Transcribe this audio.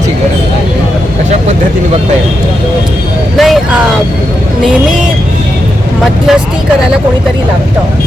गरज नाही. कशा पद्धतीने बघताय? नाही, नेहमी मध्यस्थी करायला कोणीतरी लागतं.